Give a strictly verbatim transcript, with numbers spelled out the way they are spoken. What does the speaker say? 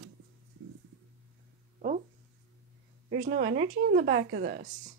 Oh, there's no energy in the back of this.